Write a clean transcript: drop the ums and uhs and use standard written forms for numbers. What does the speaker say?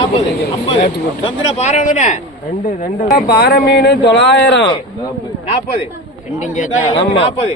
50. பாறை மீன் 900. 40. ஆமா. 40.